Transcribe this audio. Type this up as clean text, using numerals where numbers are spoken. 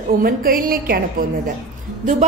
ഉമ്മൻകോയിലിലേക്കാണ് പോകുന്നത്.